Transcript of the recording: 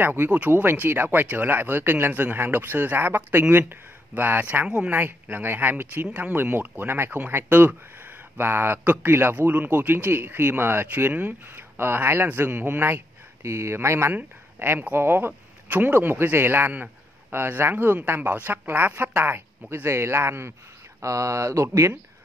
Chào quý cô chú và anh chị đã quay trở lại với kênh Lan Rừng Hàng Độc Sơ Giá Bắc Tây Nguyên. Và sáng hôm nay là ngày 29 tháng 11 của năm 2024. Và cực kỳ là vui luôn cô chú anh chị khi mà chuyến hái lan rừng hôm nay thì may mắn em có trúng được một cái rề lan dáng hương tam bảo sắc lá phát tài, một cái rề lan đột biến.